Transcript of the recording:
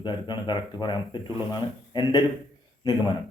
Correct പറയാൻ പറ്റുള്ളൂ എന്നാണ് എന്റെ ഒരു നിഗമനം.